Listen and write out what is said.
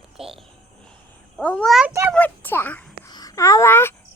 ও বলতে বলছে আবার।